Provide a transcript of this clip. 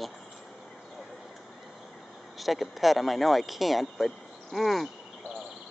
Wish I could pet him. I know I can't, but.